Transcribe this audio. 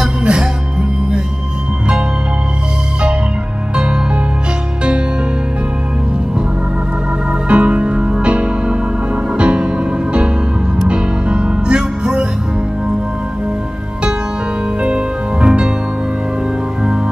And happiness. You bring.